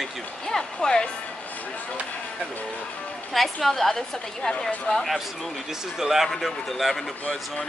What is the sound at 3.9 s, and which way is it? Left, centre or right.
A woman's voice, centre.